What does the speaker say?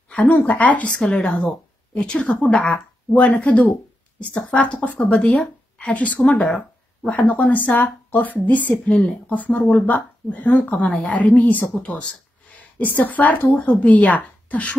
Xanuunka caajiska la yidhaahdo ee jirka ku dhaca waana ka dawo. Istikfaarta qofka badiya caajis kuma dhaco. Waxaad noqonaysaa qof discipline leh, qof mar walba wuxuun qabanaya, arrimihiisa ku toosan. Istikfaartu wuxuu biiyaa.